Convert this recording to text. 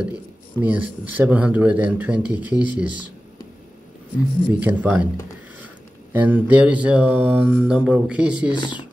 Means 720 cases we can find. And there is a number of cases.